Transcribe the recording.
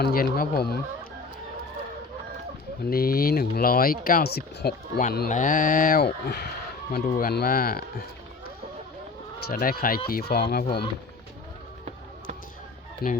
อนเย็นครับผม วันนี้196วันแล้ว มาดูกันว่า จะได้ไข่กี่ฟองครับผม หนึ่ง